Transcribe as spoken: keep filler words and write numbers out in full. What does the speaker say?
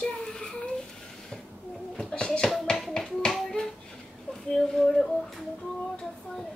Als jij schoonmaken moet worden, of wil worden of moet worden van je.